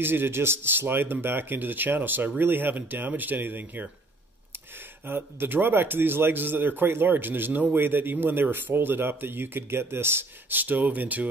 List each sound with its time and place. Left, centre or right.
0.0 s speech: right
5.0 s speech: right